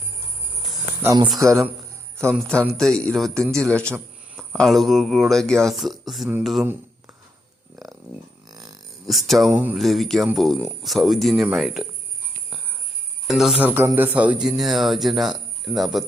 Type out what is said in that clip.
നമസ്കാരം. സംസ്ഥാനത്തെ 25 ലക്ഷം ആളുകൾക്കൂടെ ഗ്യാസ് സിലിണ്ടറും സ്റ്റൗവും ലഭിക്കാൻ പോകുന്നു സൗജന്യമായിട്ട്. കേന്ദ്ര സർക്കാരിന്റെ സൗജന്യ യോജന എന്ന.